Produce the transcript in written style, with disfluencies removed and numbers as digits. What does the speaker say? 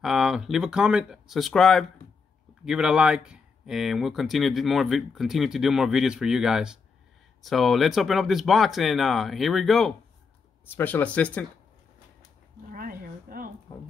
Leave a comment, subscribe, give it a like, and we'll continue to do more videos for you guys. So let's open up this box, and here we go. Special assistant. All right, here we go.